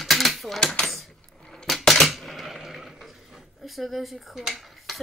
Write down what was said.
Leaflets. So those are cool.